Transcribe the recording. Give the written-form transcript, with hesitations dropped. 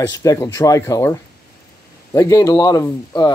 Speckled tricolor. They gained a lot of